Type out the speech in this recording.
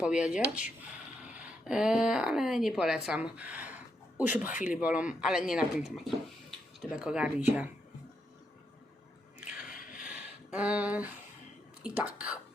Powiedzieć, ale nie polecam. Uszy po chwili bolą, ale nie na ten temat. Tybek, ogarnij się. I tak.